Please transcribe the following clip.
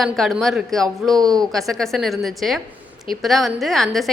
காடு மாதிரி இருக்குது, அவ்வளோ கசகசன்னு இருந்துச்சு. இப்போ தான் வந்து அந்த.